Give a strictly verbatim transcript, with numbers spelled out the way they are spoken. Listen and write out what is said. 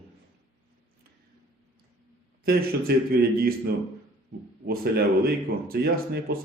Те, що цей твір є дійсно Василя Великого, це ясно і по.